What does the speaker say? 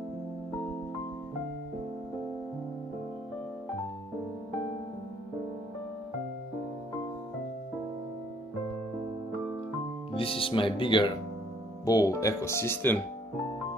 This is my bigger bowl ecosystem.